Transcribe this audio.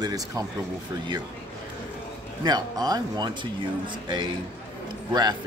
That is comfortable for you. Now, I want to use a graphic.